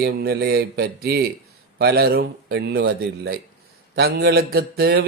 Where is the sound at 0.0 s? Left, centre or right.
Right.